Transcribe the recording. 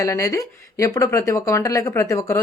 అనేది ఎప్పుడు ప్రతి ఒక్క వంటలేక ప్రతి ఒక్క రోజు.